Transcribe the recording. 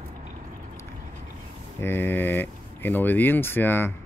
En obediencia